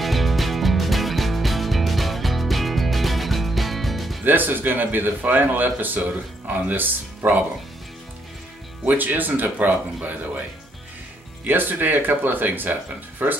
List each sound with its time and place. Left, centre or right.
0.0 s music: centre
4.2 s speech: right
8.8 s speech: right
11.4 s speech: right